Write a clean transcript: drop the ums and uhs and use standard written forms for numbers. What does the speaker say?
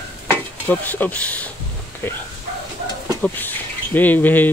Oops, oops. Okay. Oops. Behave, behave.